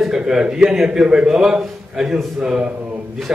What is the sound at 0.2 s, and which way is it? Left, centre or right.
A man's voice, centre.